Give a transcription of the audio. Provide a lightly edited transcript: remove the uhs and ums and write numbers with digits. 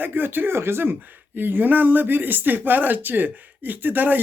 Götürüyor kızım. Yunanlı bir istihbaratçı iktidara.